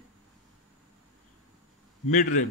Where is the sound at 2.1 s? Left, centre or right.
Left.